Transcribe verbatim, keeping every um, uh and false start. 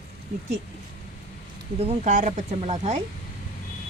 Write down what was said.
நிக்கி. இதுவும் கார பச்சை மிளகாய்.